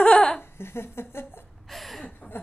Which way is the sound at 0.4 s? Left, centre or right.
Left.